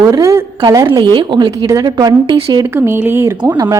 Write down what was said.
ஒரு கலர்லேயே உங்களுக்கு கிட்டத்தட்ட 20 ஷேடுக்கு மேலேயே இருக்கும். நம்மளால்.